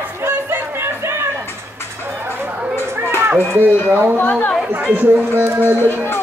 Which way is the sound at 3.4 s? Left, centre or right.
Right.